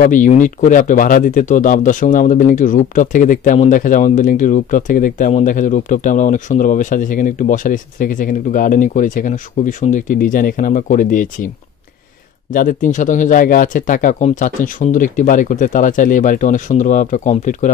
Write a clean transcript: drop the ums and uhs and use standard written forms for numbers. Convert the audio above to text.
Unit করে আপনি ভাড়া দিতে। তো দর্শক, আমাদের বিল্ডিংটি রুপটপ থেকে দেখতে এমন দেখা যায়। আমাদের বিল্ডিংটি রুপটপ থেকে দেখতে এমন দেখা যায়। রুপটপটা আমরা অনেক সুন্দরভাবে সাজিয়েছি, এখানে একটু বসার স্পেস রেখেছি, এখানে একটু গার্ডেনিং করেছি, এখানে খুবই সুন্দর একটি ডিজাইন এখানে আমরা করে দিয়েছি। যাদের 3 শতাংশ জায়গা আছে, টাকা কম চাচ্ছেন সুন্দর একটি বাড়ি করতে, তারা চাইলে এই বাড়িটা অনেক সুন্দরভাবে আপনার কমপ্লিট করে।